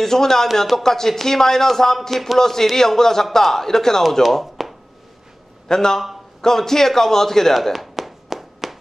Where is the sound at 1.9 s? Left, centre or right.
Centre.